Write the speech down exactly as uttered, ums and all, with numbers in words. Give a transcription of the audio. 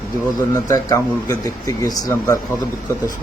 যুবদল নেতা কামরুলকে দেখতে গিয়েছিলাম তার ক্ষতবিক্ষত।